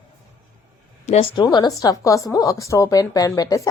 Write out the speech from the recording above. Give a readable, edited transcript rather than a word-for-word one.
Next మనం stove కోసము ఒక స్టవ్ పైన ప్యాన్ పెట్టేసి.